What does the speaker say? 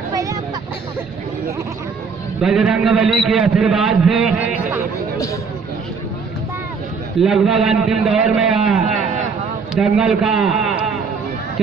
बजरंग बली के आशीर्वाद से लगभग अंतिम दौर में दंगल का।